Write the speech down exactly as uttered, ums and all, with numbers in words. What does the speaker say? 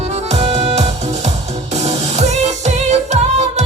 Вишиваночка.